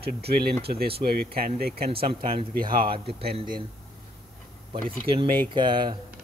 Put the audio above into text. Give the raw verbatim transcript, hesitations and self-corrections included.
To drill into this where you can. They can sometimes be hard depending, but if you can make a